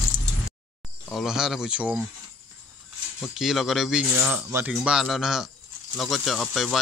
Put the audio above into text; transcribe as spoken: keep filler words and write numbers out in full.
เอาละฮะท่านผู้ชม เมื่อกี้เราก็ได้วิ่งนะฮะมาถึงบ้านแล้วนะฮะ เราก็จะเอาไปไว้